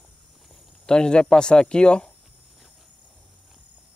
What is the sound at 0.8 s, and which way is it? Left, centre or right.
Speech, left.